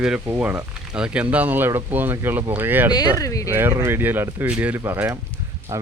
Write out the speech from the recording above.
വരെ പോവുകയാണ്. അതൊക്കെ എന്താണെന്നുള്ള, എവിടെ പോകാന്നൊക്കെയുള്ള പുറകെ അടുത്ത വേറൊരു വീഡിയോയിൽ, അടുത്ത വീഡിയോയിൽ പറയാം. ആ.